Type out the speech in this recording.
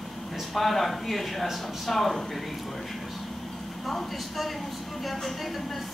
Mēs pārāk bieži esam savrupi rīkojušies. Baltu istorija mums liudija apie tai, kad mes.